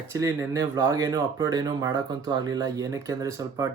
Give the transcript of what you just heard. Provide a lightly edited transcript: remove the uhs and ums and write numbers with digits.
Actually ನಿನ್ನೆ vlog ಏನು upload ಏನು ಮಾಡೋಕ್ಕಂತೂ ಆಗಲಿಲ್ಲ. ಏನಕ್ಕೆ ಅಂದರೆ ಸ್ವಲ್ಪ